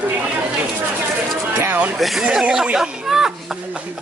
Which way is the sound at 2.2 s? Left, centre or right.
Centre.